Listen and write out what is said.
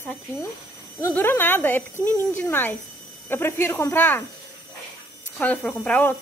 Saquinho. Não dura nada, é pequenininho demais. Eu prefiro comprar, quando eu for comprar outro,